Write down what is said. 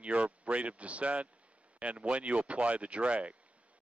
Your rate of descent and when you apply the drag.